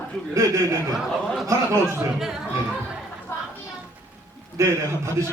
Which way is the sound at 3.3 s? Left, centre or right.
Left.